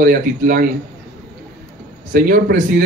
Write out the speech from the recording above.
De Atitlán. Señor presidente.